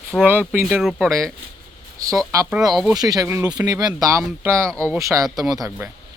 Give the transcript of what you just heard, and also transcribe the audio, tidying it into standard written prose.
Floral প্রিন্টের উপরে। So আপনারা অবশ্যই সেগুলো লুফে নেবেন, দামটা অবশ্যই আয়ত্তের মধ্যে থাকবে।